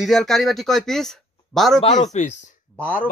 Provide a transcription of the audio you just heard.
Serial কারিবাটি কয় piece? 12 piece. 12।